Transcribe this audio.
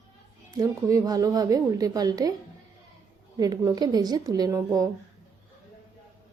দেখুন, খুবই ভালোভাবে উল্টে পাল্টে ব্রেডগুলোকে ভেজে তুলে নেব।